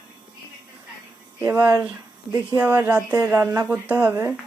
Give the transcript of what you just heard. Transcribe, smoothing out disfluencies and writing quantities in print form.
এবার দেখি আবার রাতে রান্না করতে হবে।